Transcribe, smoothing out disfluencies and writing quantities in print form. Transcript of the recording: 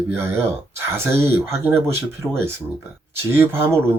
대비하여 자세히 확인해 보실 필요가 있습니다. 지입 화물.